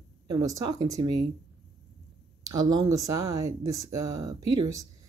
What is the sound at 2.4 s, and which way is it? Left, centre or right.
Speech, centre.